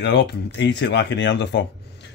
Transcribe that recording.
That up and eat it like a Neanderthal.